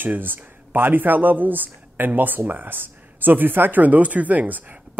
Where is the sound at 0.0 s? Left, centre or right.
Right.